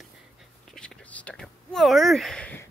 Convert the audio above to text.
Just gonna start a war.